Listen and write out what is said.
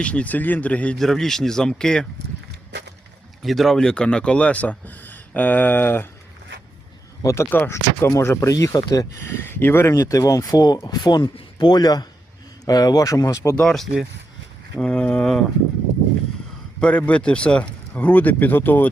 Гідравлічні циліндри, гідравлічні замки, гідравліка на колеса. Отака штука може приїхати і вирівняти вам фон поля в вашому господарстві, перебити все груди, підготовити.